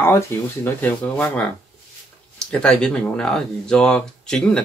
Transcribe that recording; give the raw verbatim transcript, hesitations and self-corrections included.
Thì cũng xin nói thêm các bác là cái tai biến mạch máu não thì do chính là.